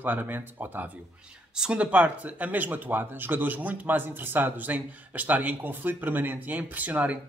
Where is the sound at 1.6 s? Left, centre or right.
Centre.